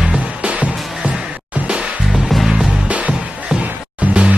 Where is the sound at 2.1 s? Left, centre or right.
Centre.